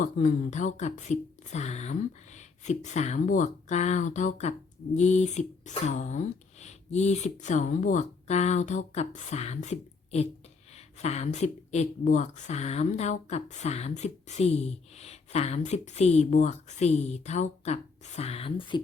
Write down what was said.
วก1เท่ากับ13 13บวก9เท่ากับ22 22บวก9เท่ากับ31 31บวก3เท่ากับ34 34บวก4เท่ากับ